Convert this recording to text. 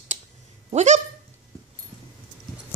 Wake up!